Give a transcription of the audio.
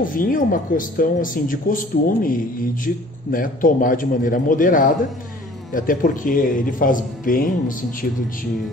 O vinho é uma questão assim de costume e de, né, tomar de maneira moderada, até porque ele faz bem no sentido de